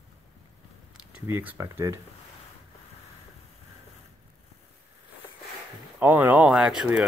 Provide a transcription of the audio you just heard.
To be expected. All in all, actually,